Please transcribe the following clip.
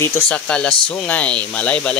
Dito sa Kalasungay, Malaybalay.